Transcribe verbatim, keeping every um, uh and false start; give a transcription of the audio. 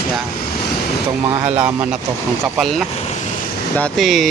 Yan. Itong mga halaman na to, ang kapal na. Dati.